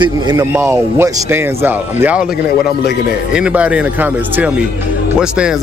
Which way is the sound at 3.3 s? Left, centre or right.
Centre.